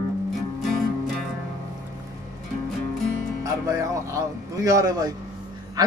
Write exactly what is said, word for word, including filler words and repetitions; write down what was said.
আর ভাই, তুমি আরে ভাই।